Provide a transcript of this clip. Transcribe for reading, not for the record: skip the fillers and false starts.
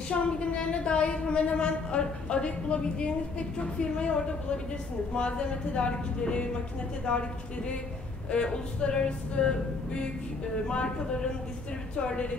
Yaşam bilimlerine dair hemen hemen arayıp bulabileceğiniz pek çok firmayı orada bulabilirsiniz. Malzeme tedarikçileri, makine tedarikçileri, uluslararası büyük markaların distribütörleri.